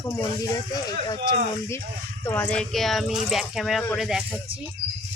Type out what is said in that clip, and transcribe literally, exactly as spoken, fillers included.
মন্দিরেতে, এটা হচ্ছে মন্দির, তোমাদেরকে আমি ব্যাক ক্যামেরা করে দেখাচ্ছি।